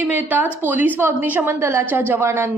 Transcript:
मिळताच पोलीस व अग्निशमन दलाच्या जवानांनी.